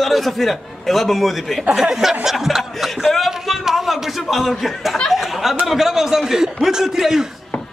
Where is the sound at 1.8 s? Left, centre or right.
Centre.